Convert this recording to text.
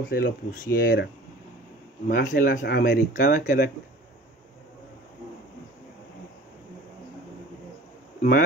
Se lo pusiera. Más en las americanas que